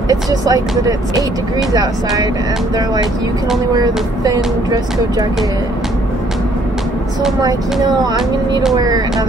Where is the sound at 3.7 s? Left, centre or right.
Centre.